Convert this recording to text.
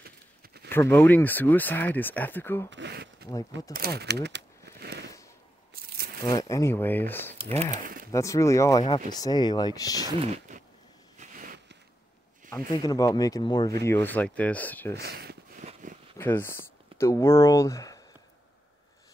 Promoting suicide is ethical? Like, what the fuck, dude? But anyways, yeah, that's really all I have to say. Like, shoot. I'm thinking about making more videos like this, just because the world.